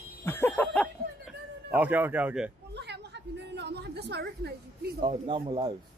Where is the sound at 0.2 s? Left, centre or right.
Centre.